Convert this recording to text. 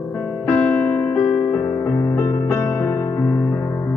(no speech)